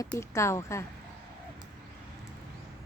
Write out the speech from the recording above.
ปีเก่าค่ะ